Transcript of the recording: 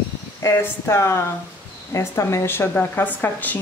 Esta mecha da Cascatinha.